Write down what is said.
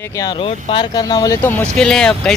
एक यहाँ रोड पार करना बोले तो मुश्किल है। अब।